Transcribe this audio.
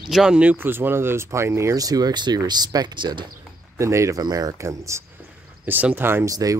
John Knoop was one of those pioneers who actually respected the Native Americans. Sometimes they